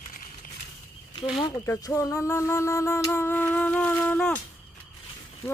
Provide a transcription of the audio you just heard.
Tôi mất của cho chua nó.